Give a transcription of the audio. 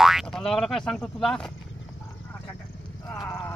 आता लागलं काय सांगतो तुला.